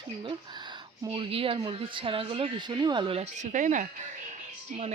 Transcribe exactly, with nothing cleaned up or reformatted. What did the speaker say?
সুন্দর মুরগি আর মুরগির ছানাগুলো ভীষণই ভালো লাগছে, তাই না? মানে।